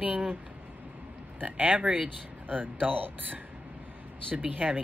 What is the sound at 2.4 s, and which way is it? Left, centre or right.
Speech, right.